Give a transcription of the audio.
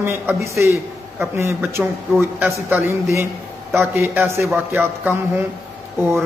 में अभी से अपने बच्चों को ऐसी तालीम दें ताकि ऐसे वाक़यात कम हों और।